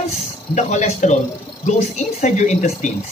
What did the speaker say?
Once the cholesterol goes inside your intestines,